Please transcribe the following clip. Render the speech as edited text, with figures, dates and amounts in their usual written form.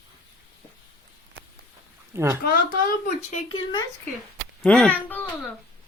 Heh. Çikolatalı bu çekilmez ki. Hı. Hemen olur.